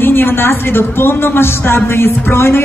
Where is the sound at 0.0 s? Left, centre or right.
Left.